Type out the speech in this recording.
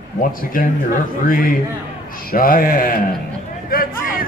Once again, your referee, Cheyenne.